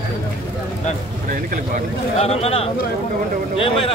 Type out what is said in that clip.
ఎన్నికలకు.